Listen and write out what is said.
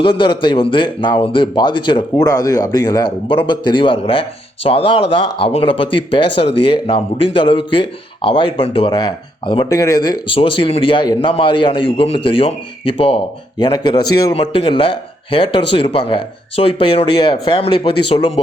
சுதந்திரத்தை வந்து நான் வந்து பாதிச்சிடக்கூடாது அப்படிங்கிற ரொம்ப ரொம்ப தெளிவாக இருக்கிறேன். ஸோ அதனால தான் அவங்கள பற்றி பேசுகிறதையே நான் முடிந்த அளவுக்கு அவாய்ட் பண்ணிட்டு வரேன். அது மட்டும் கிடையாது, சோசியல் மீடியா என்ன மாதிரியான யுகம்னு தெரியும். இப்போது எனக்கு ரசிகர்கள் மட்டும் இல்லை, ஹேட்டர்ஸும் இருப்பாங்க. ஸோ இப்போ என்னுடைய ஃபேமிலியை பற்றி சொல்லும்போது.